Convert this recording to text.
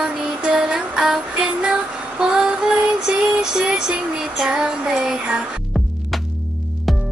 你的良好，别闹，我会继续请你当美好。